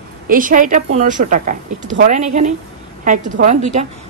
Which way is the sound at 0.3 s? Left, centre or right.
Right.